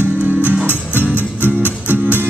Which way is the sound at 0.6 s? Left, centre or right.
Right.